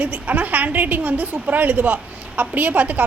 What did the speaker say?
ஆனால் hand writing வந்து சூப்பராக எழுதுவாள். அப்படியே பார்த்து.